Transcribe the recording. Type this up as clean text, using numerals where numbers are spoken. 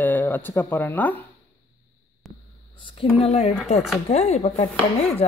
வச்சுக்க போகிறேன்னா ஸ்கின்னெல்லாம் எடுத்து வச்சுக்க. இப்போ கட் பண்ணி.